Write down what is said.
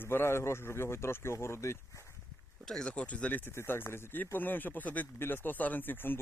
Збираю гроші, щоб його трошки огородити. Хоча як захочуть залізти, то і так залізуть. І плануємо ще посадити біля 100 саджанців фундуку.